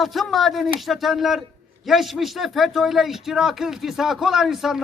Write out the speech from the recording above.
Altın madeni işletenler geçmişte FETÖ ile iştirakı iltisakı olan insanlar.